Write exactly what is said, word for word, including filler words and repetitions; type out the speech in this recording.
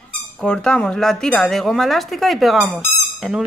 Cortamos la tira de goma elástica y pegamos en un